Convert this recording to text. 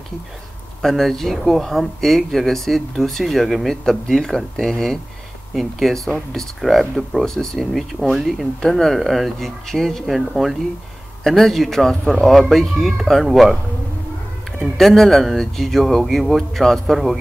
कि एनर्जी को हम एक जगह से दूसरी जगह में तब्दील करते हैं। In case of describe the process in which only internal energy change and only energy transfer or by heat and work. Internal energy जो होगी वो ट्रांसफ़र होगी।